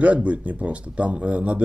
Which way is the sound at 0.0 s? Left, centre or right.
Right.